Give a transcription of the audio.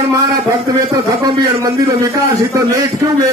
मारा भक्त वे तो थको भी मंदिर रो विकास ही तो लेट क्यों वे?